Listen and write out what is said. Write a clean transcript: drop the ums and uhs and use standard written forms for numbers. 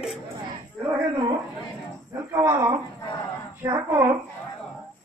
ఎలోహేను మెల్కవాలం షెహకోల్.